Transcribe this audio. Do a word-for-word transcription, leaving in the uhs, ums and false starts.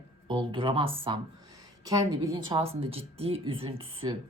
olduramazsam, kendi bilinçaltında ciddi üzüntüsü.